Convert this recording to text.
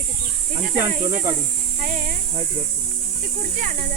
आणखी आणतो ना काढून. आहे. आहेत भरपूर. ती खुर्ची आणा.